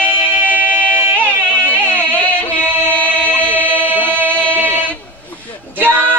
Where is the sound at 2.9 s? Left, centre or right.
Left.